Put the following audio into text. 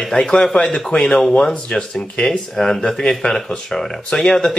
I clarified the Queen of Wands just in case, and the Three of Pentacles showed up. So yeah, the Three